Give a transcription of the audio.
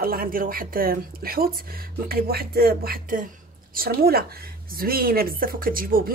الله غنديروا واحد الحوت مقلي بواحد شرموله زوينة بزاف وكتجيبوه.